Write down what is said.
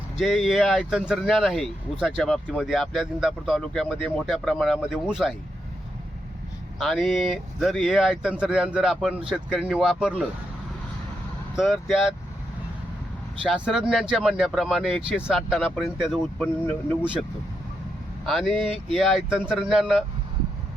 जे AI तंत्रज्ञान आहे ऊसाच्या बाबतीमध्ये, आपल्या इंदापूर तालुक्यामध्ये मोठ्या प्रमाणामध्ये ऊस आहे आणि जर AI तंत्रज्ञान जर आपण शेतकऱ्यांनी वापरलं तर त्यात शास्त्रज्ञांच्या म्हणण्याप्रमाणे 160 टनापर्यंत त्याचं उत्पन्न निघू शकतं आणि AI तंत्रज्ञान.